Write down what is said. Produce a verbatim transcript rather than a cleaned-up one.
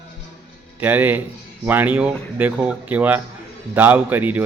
ત્યારે વાણિયો દેખો કેવા દાવ કરી રહ્યો.